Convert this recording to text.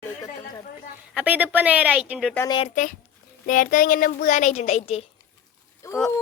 അപ്പൊ ഇതിപ്പോ നേരായിട്ടുണ്ട് കേട്ടോ. നേരത്തെ നേരത്തെ ഇങ്ങനെ പോകാനായിട്ടുണ്ടായിട്ട്.